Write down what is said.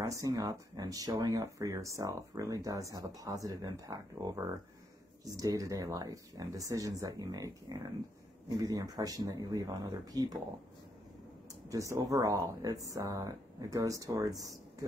Dressing up and showing up for yourself really does have a positive impact over just day-to-day life and decisions that you make and maybe the impression that you leave on other people. Just overall, it goes towards